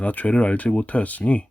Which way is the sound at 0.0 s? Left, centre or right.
Left.